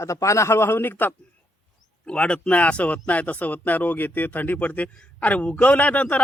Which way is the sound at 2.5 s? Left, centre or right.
Left.